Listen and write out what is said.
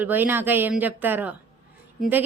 పోయినాక ఏం చెప్తారో. ఇంతకీ.